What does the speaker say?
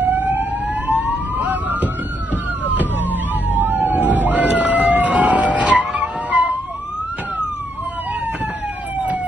(no speech)